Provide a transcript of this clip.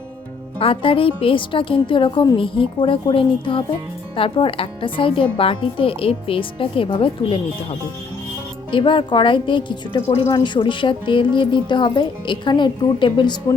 পাতার এই পেস্টটা কিন্তু এরকম মিহি করে করে নিতে হবে। তারপর একটা সাইডে বাটিতে এই পেস্টটাকে এভাবে তুলে নিতে হবে। এবার কড়াইতে কিছুটা পরিমাণ সরিষার তেল দিয়ে দিতে হবে। এখানে 2 টেবিল স্পুন।